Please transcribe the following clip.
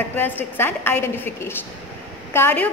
Characteristics and identification. Cardio.